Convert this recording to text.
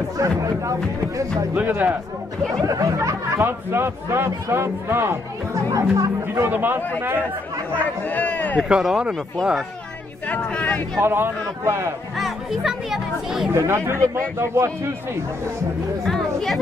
Look at that. Stomp, stomp, stomp, stomp, stomp. You know the Monster Mash? It caught on in a flash. It caught on in a flash. He's on the other team. Okay, now do the Watusi. He has